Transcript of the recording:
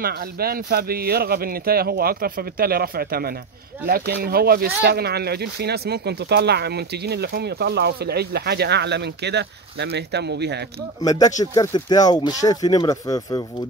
البان، فبيرغب النتايه هو أكتر، فبالتالي رفع ثمنها. لكن هو بيستغنى عن العجول. في ناس ممكن تطلع، منتجين اللحوم يطلعوا في العجل حاجة أعلى من كده لما يهتموا بيها أكيد. ما ادكش الكارت بتاعه، مش شايف في نمره في.